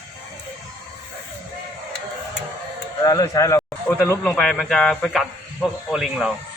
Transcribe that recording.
เวลาเลิกใช้เราอุตลุปลงไปมันจะไปกัดพวกโอลิงเรา